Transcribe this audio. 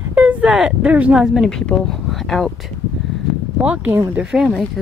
Is that there's not as many people out walking with their family.